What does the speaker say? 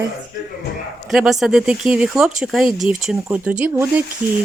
Треба садити ківі хлопчика і дівчинку, тоді буде ківі.